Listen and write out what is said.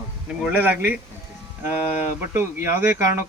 ನಿಮ್ಗೆ ಒಳ್ಳೇದಾಗಲಿ. ಬಟ್ ಯಾವುದೇ ಕಾರಣಕ್ಕೂ.